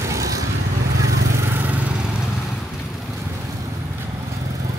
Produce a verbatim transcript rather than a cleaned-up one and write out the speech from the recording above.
(no speech)